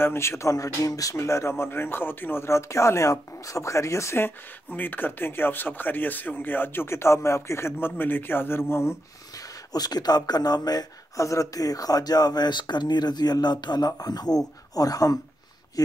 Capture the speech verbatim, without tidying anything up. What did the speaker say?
शैतानिर्रजीम, बिस्मिल्लाहिर्रहमानिर्रहीम। ख़वातीन व हज़रात, क्या हाल हैं? आप सब खैरियत से हैं? उम्मीद करते हैं कि आप सब खैरियत से होंगे। आज जो किताब मैं आपकी खिदमत में लेके हाज़िर हुआ हूँ, उस किताब का नाम है हज़रत ख्वाजा उवैस करनी रज़ी अल्लाह ताला अन्हु और हम। ये।